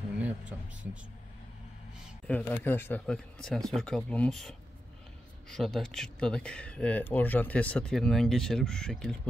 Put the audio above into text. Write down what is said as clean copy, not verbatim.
Ne yapacağım sizin için? Evet arkadaşlar, bakın sensör kablomuz şurada cırtladık. Orijinal tesisat yerinden geçirip şu şekilde.